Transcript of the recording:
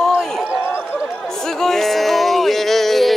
い。すごいすごい。